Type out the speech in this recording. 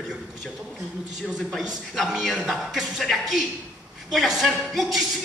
Periódicos y a todos los noticieros del país la mierda que sucede aquí. Voy a hacer muchísimo.